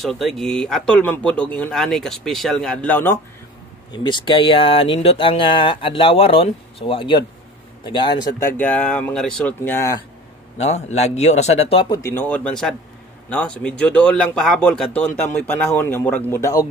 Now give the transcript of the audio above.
Result ay gi atol man pud og ingon ani ka special nga adlaw, no. Imbis kay nindot ang adlaw ron, so wa gyud. Tagaan sa tag mga result nga, no, lagyo ra sa dato pod, tinuod man sad, no. So medyo dool lang pahabol kadtuon ta mo'y panahon nga murag mudaog.